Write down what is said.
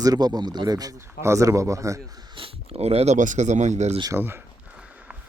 Hazır Baba mıdır öyle bir şey. Hazır Baba. He. Oraya da başka zaman gideriz inşallah.